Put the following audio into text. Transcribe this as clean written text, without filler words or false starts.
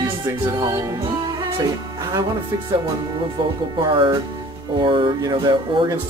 These things at home. Say, I want to fix that one little vocal part, or, you know, that organ's